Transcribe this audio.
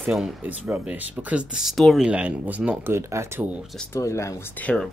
Film is rubbish because the storyline was not good at all. The storyline was terrible.